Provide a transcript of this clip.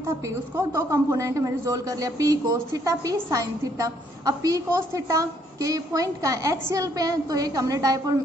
था P, उसको दो कंपोनेंट में रिजोल्व कर लिया, P cos theta, P sine theta। अब P cos theta के पॉइंट का एक्सियल पे है, तो एक हमने डायपोल।